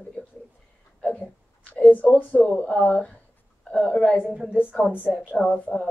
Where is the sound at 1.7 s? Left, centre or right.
Left.